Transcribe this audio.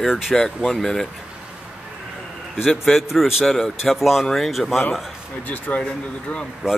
Aircheck, 1 minute. Is it fed through a set of Teflon rings? It might not. Just right into the drum. Right.